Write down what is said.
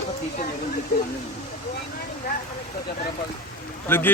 Dito meron dito ano. Lagi.